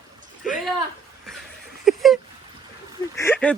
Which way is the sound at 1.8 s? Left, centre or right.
Centre.